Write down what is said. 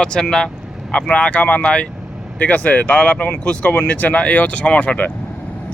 পাচ্ছেন না, আপনার আকামা নাই, ঠিক আছে, দালাল আপনার কোনো খোঁজখবর নিচ্ছে না, এই হচ্ছে সমস্যাটা।